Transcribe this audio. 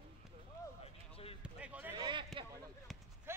2.